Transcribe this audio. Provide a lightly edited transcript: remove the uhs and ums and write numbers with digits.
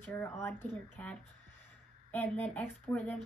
On Tinkercad and then export them.